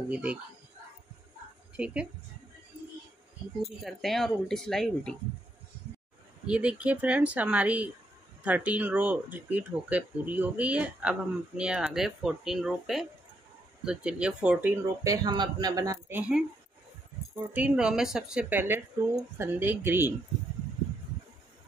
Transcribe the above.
देखिए, ठीक है, हम पूरी करते हैं और उल्टी सिलाई उल्टी। ये देखिए फ्रेंड्स, हमारी 13 रो रिपीट होकर पूरी हो गई है। अब हम अपने आ गए 14 रो पे। तो चलिए 14 रो पे हम अपना बनाते हैं। 14 रो में सबसे पहले 2 फंदे ग्रीन।